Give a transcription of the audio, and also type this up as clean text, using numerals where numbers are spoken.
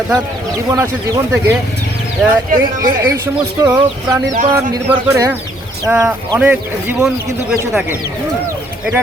অর্থাৎ জীবন আসে জীবন থেকে। এই সমস্ত প্রাণীর পর নির্ভর করে অনেক জীবন কিন্তু বেঁচে থাকে। এটা।